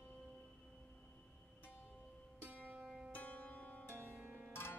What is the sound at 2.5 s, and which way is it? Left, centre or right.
Music, right.